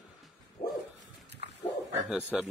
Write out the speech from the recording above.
Recebe.